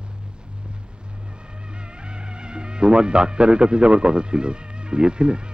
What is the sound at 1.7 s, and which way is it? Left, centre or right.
Music, right.